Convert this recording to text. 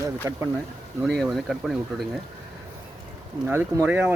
அது கட் பண்ண நுனியை வந்து கட் பண்ணி விட்டுடுங்க. அதுக்கு முறையாக.